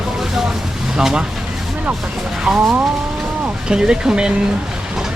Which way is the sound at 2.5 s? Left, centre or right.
Right.